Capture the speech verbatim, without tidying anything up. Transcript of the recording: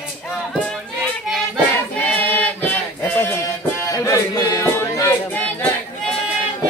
Eh, pues, él va a firmar.